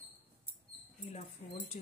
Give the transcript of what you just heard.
ఇలా ఫోల్డ్.